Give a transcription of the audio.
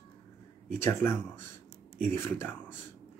Y charlamos y disfrutamos.